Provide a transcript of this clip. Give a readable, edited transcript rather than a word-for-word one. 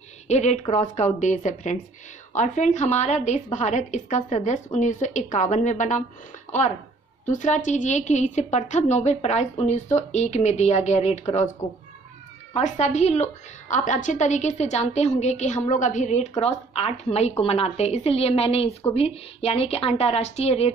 ये red cross का उद्देश्य है फ्रेंड्स। और फ्रेंड्स, हमारा देश भारत इसका सदस्य 1951 में बना। और दूसरा चीज़ ये कि इसे प्रथम नोबेल प्राइज़ 1901 में दिया गया रेड क्रॉस को। और सभी लोग आप अच्छे तरीके से जानते होंगे कि हम लोग अभी रेड क्रॉस 8 मई को मनाते हैं, इसलिए मैंने इसको भी यानी कि अंतर्राष्ट्रीय रेड